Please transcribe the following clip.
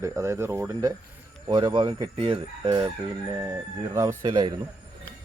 അതായത് റോഡിന്റെ ഓരോ ഭാഗം കെട്ടിയത് പിന്നെ ജീർണാവസ്ഥയിലായിരുന്നു.